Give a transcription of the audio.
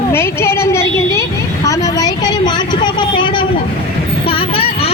Wait చేయడం జరిగింది. ఆమె వైఖరి మార్చుకోకపోవడం కాక.